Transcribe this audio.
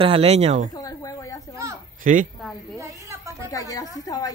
Esa leña, vos. Con el juego ya se va. ¿Sí? Tal vez. Porque ayer así estaba.